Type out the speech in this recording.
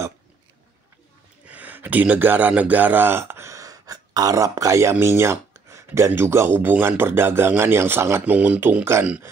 Di negara-negara Arab kaya minyak dan juga hubungan perdagangan yang sangat menguntungkan.